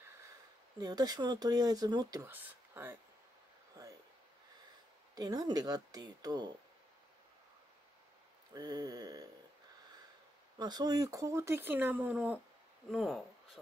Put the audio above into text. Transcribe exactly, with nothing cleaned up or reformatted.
で、私もとりあえず持ってます。はい。はい。で、なんでかっていうと、えー、まあそういう公的なものの、そ